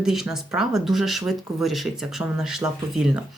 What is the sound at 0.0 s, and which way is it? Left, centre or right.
Speech, centre.